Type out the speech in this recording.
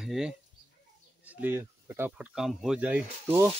है, इसलिए फटाफट काम हो जाए तो।